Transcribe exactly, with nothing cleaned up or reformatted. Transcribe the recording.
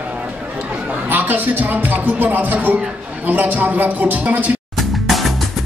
আকাশে চাঁদ থাকুক বা না থাকুক, আমরা চাঁদ রাত করছি। জানাচ্ছি।